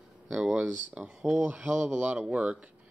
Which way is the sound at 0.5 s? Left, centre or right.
Right.